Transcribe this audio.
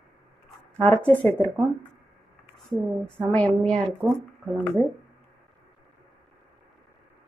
அரைச்சி சேர்த்துருக்கோம். ஸோ செம்ம எம்மியாக இருக்கும் குழம்பு.